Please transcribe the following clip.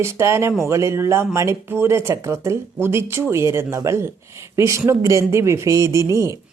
അധിഷ്ഠാന മുകളിലുള്ള മണിപ്പൂര ചക്രത്തിൽ ഉദിച്ചു ഉയരുന്നവൾ, വിഷ്ണുഗ്രന്ഥി വിഭേദിനി.